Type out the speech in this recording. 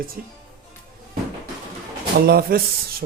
আল্লাহ হাফেজ।